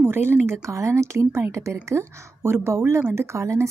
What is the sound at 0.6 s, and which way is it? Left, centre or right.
A woman's voice, right.